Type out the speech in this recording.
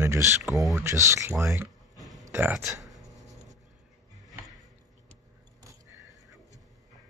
Just go just like that.